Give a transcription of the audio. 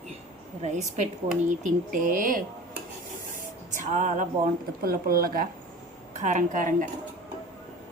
Rice పెట్టుకొని తింటే చాలా బాగుంటుంది, పుల్ల పుల్లగా, కారం కారంగా.